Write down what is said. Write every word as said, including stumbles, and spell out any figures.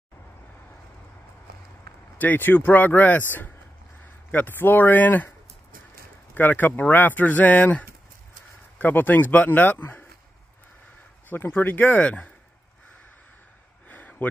Day two progress. Got the floor in, got a couple rafters in, a couple things buttoned up. It's looking pretty good.